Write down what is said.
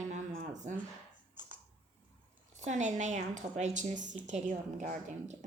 Lazım. Sonra elime gelen toprağı içine silkeliyorum gördüğüm gibi.